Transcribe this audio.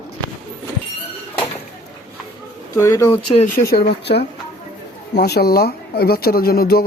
তো এটা হচ্ছে শেষের বাচ্চা, মাশাল্লাহ। ওই বাচ্চাটার জন্য দোয়া।